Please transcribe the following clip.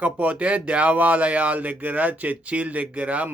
కాకపోతే దేవాలయాల దగ్గర, చర్చీల దగ్గర,